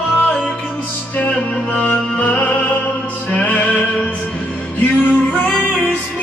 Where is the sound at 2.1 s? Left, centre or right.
Left.